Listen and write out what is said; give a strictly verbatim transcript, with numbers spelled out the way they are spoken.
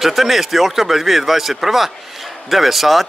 četrnaesti oktobar dvije tisuće dvadeset prva. devet sati.